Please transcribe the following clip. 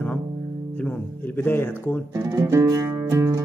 تمام. المهم البداية هتكون.